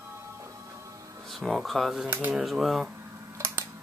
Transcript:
Small closet in here as well.